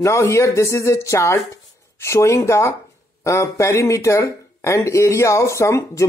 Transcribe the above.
Now here this is a chart showing the perimeter and area of some